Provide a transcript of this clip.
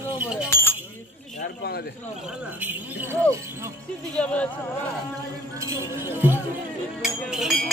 யாருப்பாங்க அது?